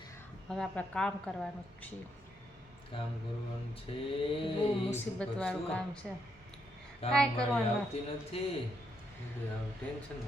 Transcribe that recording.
હવે આપણે કામ કરવાનું છે. કામ કરવાનું છે. બહુ મુસીબત વાળું કામ છે. કાંઈ કરવાનું આવતી નથી, ટેન્શન.